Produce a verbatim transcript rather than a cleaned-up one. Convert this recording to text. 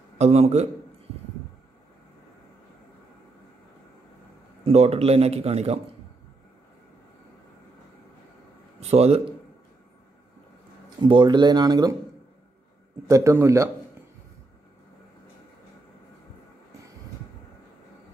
അത് നമുക്ക് ഡോട്ടഡ് ലൈനാക്കി കാണിക്കാം. സോ അത് ബോൾഡ് ലൈൻ ആണെങ്കിലും തെറ്റൊന്നുമില്ല.